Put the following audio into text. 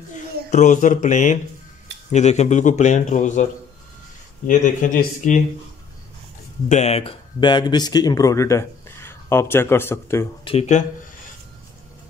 Trouser plane, ये देखें बिल्कुल प्लेन ट्राउज़र। ये देखें जी इसकी बैग भी इसकी एम्ब्रॉयडर्ड है, आप चेक कर सकते हो, ठीक है।